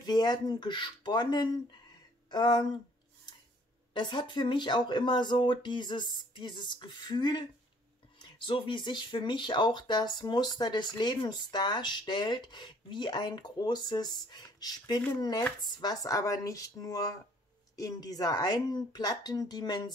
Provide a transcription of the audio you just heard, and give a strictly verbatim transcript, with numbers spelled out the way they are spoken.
Werden gesponnen. Ähm, das hat für mich auch immer so dieses, dieses Gefühl, so wie sich für mich auch das Muster des Lebens darstellt, wie ein großes Spinnennetz, was aber nicht nur in dieser einen Plattendimension